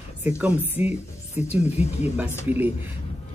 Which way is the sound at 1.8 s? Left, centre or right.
Left.